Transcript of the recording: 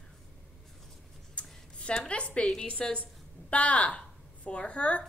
Feminist Baby says ba for her.